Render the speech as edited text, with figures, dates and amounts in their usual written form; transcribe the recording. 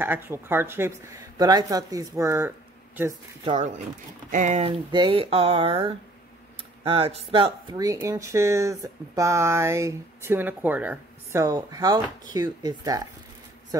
Actual card shapes, but I thought these were just darling. And they are just about 3 inches by 2 1/4. So how cute is that? So